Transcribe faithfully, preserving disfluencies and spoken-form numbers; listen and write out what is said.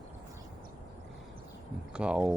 ก็เอา